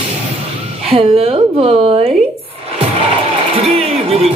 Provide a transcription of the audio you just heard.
Hello, boys. Today we will